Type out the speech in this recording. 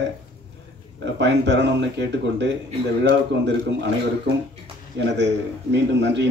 பயன் பெறணும்னு கேட்டுக்கொண்டு இந்த விழாவுக்கு வந்திருக்கும் அனைவருக்கும் எனது மீண்டும் நன்றி.